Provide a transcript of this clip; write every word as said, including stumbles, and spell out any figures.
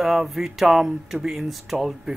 uh, vterm to be installed.